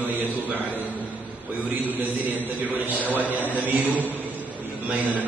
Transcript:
أن يتوب عليكم ويريد الذين يتبعون الشهوات أن تميلوا ميلا.